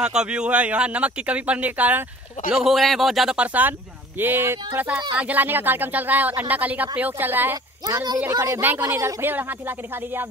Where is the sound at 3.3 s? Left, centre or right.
Right.